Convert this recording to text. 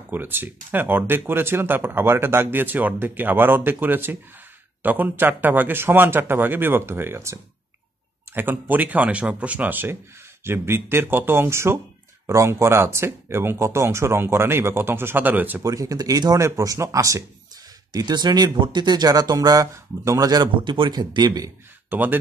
করেছি, হ্যাঁ, অর্ধেক করেছিলাম, তারপর আবার একটা দাগ দিয়েছি, অর্ধেককে আবার অর্ধেক করেছি, তখন চারটা ভাগে সমান চারটা ভাগে বিভক্ত হয়ে গেছে। এখন পরীক্ষা অনেক সময় প্রশ্ন আসে যে বৃত্তের কত অংশ রং করা আছে এবং কত অংশ রং করা নেই বা কত অংশ সাদা রয়েছে। পরীক্ষায় কিন্তু এই ধরনের প্রশ্ন আসে। তৃতীয় শ্রেণীর ভর্তিতে যারা তোমরা যারা ভর্তি পরীক্ষা দেবে, তোমাদের